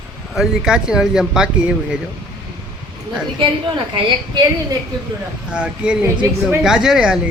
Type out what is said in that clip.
અડધી કાચી ને અડધી આમ પાકી એવું છે જો. નકરી કેરી નો નખાય, એક કેરી ને એક ચીબડું નખાય. હા, કેરી ને ચીબડું, ગાજરે હાલે.